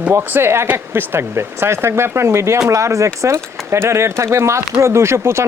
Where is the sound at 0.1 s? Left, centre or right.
Right.